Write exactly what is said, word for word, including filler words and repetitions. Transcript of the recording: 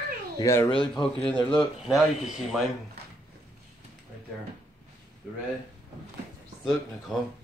You gotta really poke it in there. Look, now you can see mine. Right there. The red. Look, Nicole.